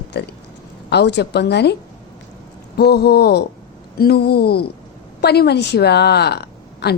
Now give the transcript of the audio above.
చెప్తుంది. ఆవు చెప్పంగానే, ఓహో నువ్వు పని మనిషివా.